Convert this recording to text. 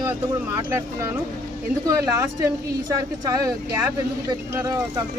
వాళ్ళతో కూడా మాట్లాడుతున్నాను. ఎందుకో లాస్ట్ టైంకి ఈసారికి చాలా గ్యాప్ ఎందుకు పెట్టుకున్నారో కంపెనీ.